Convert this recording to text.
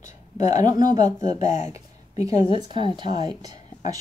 But I don't know about the bag because it's kind of tight. I